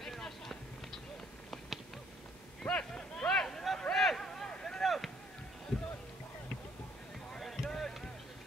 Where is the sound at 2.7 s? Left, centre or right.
Left.